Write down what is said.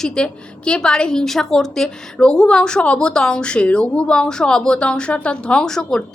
কে পারে হিংসা করতে? রঘুবংশ অবতংশে, রঘুবংশ অবতংশ অর্থাৎ ধ্বংস করতে।